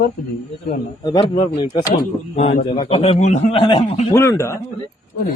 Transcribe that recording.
ಬರ್ಪುಜಿ. ಅದು ಬರ್ಪು ಬರ್ಪು, ನೀವು ಪ್ರೆಸ್ ಮಾಡ್ಕೊ. ಹಾ, ಅಂಚ. ಮೂಲುಂಡ.